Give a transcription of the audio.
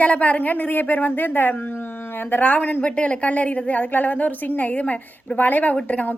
இதில் பாருங்க, நிறைய பேர் வந்து அந்த ராவணன் வெட்டுகளை கல்லறிகிறது, அதுக்குள்ளால வந்து ஒரு சின்ன இது இப்படி வளைவாக விட்டுருக்காங்க.